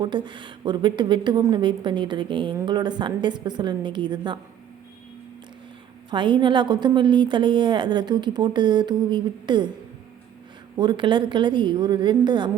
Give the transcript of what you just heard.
போட்டு ஒரு வெட்டு வெட்டுவோம்னு வெயிட் பண்ணிகிட்டு இருக்கேன். எங்களோட சண்டே ஸ்பெஷல் இன்றைக்கி இதுதான். ஃபைனலாக கொத்தமல்லி தலையை அதில் தூக்கி போட்டு தூவி விட்டு ஒரு கிளறு கிளறி ஒரு 2.